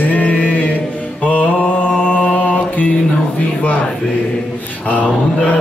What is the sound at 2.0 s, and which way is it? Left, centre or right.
Mantra, left.